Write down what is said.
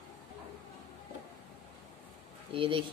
ये देखिए।